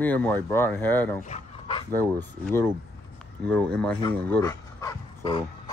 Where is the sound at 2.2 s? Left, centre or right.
Centre.